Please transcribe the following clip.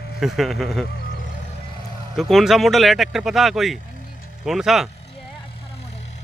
तो कौन सा मॉडल है ट्रैक्टर, पता है कोई? कौन सा? ये है 18 मॉडल।